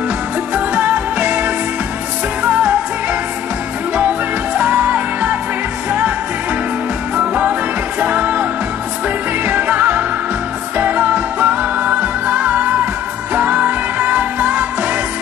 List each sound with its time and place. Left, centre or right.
0.6 s music: right
4.6 s music: right
7.2 s music: right
9.5 s music: right